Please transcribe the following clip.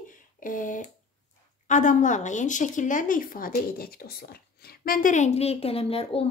adamlarla, yəni şəkillərlə ifadə edək dostlar. Məndə rəngli qələmlər olmadığı